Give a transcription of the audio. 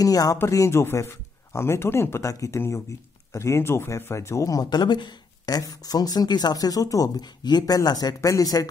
यहाँ पर range of F हमें थोड़ी नहीं पता कितनी होगी, range of F है जो, मतलब एफ फंक्शन के हिसाब से सोचो। अब ये पहला सेट, पहले सेट।